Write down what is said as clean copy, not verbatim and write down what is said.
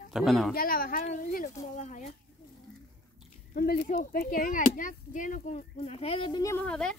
Está buena, ¿va? Ya la bajaron, no sé cómo baja allá. Hombre, dice usted que venga ya lleno con las redes, vinimos a ver.